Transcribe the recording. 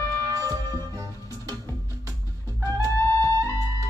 (no speech)